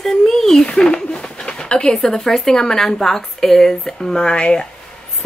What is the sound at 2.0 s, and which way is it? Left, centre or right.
A woman's voice, centre.